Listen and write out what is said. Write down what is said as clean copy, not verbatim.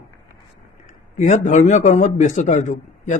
গৃহত ধৰ্মীয় কৰ্মত ব্যস্ততাৰ যোগ। ইয়াত।